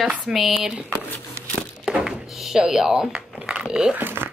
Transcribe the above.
Just made, show y'all.